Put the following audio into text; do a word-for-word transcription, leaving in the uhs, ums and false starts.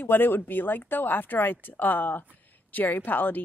What it would be like though after I uh Jerry Palladino.